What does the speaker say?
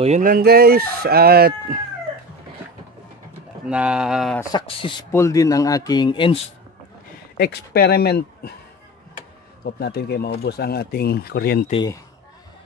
So yun lang guys, at na successful din ang aking experiment. Hope natin kay maubos ang ating kuryente.